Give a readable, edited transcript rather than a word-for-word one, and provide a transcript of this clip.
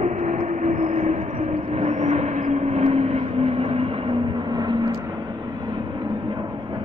(no speech)